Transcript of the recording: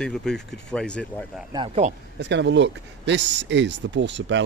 Steve LeBoeuf could phrase it like that. Now, come on, let's go and have a look. This is the Borsabella.